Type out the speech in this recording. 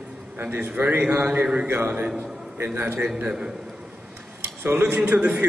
and is very highly regarded in that endeavour. So looking to the future.